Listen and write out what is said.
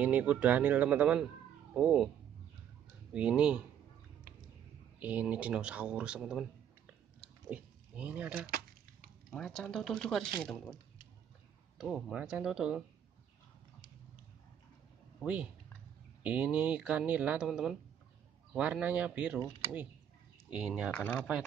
Ini kuda nil teman-teman. Oh, ini dinosaurus teman-teman. Wih, ini ada macan tutul juga di sini teman-teman. Tuh macan tutul. Wih, ini ikan nila teman-teman, warnanya biru. Wih, ini akan apa ya?